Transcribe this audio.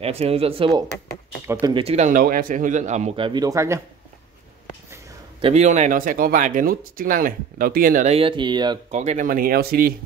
Em sẽ hướng dẫn sơ bộ. Còn từng cái chức năng nấu em sẽ hướng dẫn ở một cái video khác nhé. Cái video này nó sẽ có vài cái nút chức năng này. Đầu tiên ở đây thì có cái màn hình LCD.